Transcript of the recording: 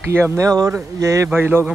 की हमने, और ये भाई लोग।